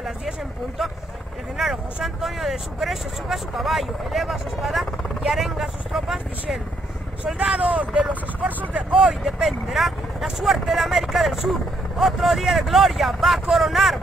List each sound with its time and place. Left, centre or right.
2.0 s speech: centre
7.3 s speech: right
9.0 s speech: centre